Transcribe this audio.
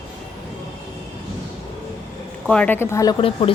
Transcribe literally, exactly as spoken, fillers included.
কড়াটাকে ভালো করে পরিষ্কার।